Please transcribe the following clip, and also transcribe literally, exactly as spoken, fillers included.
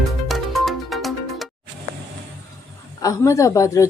అహ్మదాబాద్లో.